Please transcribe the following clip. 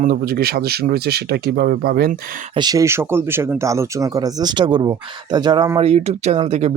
উপযোগী সাজেশন রয়েছে সেটা কিভাবে পাবেন, সেই সকল বিষয় কিন্তু আলোচনা করার চেষ্টা করব। তা যারা আমার ইউটিউব চ্যানেল থেকে